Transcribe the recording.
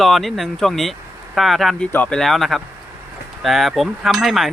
รอนิดนึงช่วงนี้ ถ้าท่านที่เจาะไปแล้วนะครับ แต่ผมทำให้ใหม่